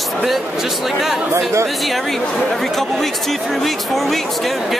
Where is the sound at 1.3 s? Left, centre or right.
Right.